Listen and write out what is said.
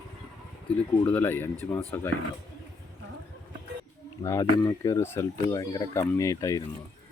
ഇതിൽ കൂടുതലായി, 5 മാസമൊക്കെ ആയിട്ടുണ്ടാവും. ആദ്യമൊക്കെ റിസൾട്ട് ഭയങ്കര കമ്മിയായിട്ടായിരുന്നു.